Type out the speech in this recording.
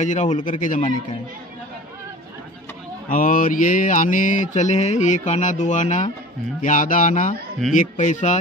बाजीराव होलकर के ज़माने का है। और ये आने चले हैं, एक आना, दो आना या आधा आना, एक पैसा।